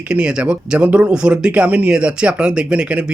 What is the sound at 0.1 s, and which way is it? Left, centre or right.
Speech, centre.